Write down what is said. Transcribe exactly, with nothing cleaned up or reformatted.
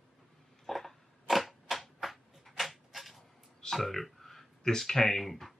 So this came